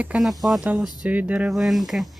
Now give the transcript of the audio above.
Яке нападало з цієї деревинки.